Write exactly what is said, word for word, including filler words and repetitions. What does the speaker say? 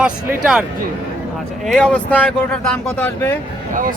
দশ লিটার। জি। আচ্ছা, এই অবস্থায় গরুটার দাম কত আসবে?